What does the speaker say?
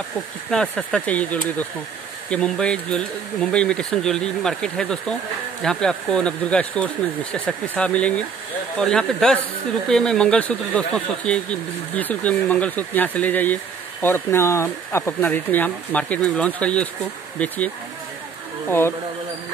आपको कितना सस्ता चाहिए ज्वेलरी दोस्तों। ये मुंबई imitation jewellery market है दोस्तों, जहाँ पे आपको नवदुर्गा स्टोर्स में मिस्टर शक्ति साहब मिलेंगे। और यहाँ पे 10 रुपये में मंगलसूत्र दोस्तों, सोचिए कि 20 रुपये में मंगलसूत्र यहाँ से ले जाइए और आप अपना रेट में यहाँ मार्केट में लॉन्च करिए, उसको बेचिए। और।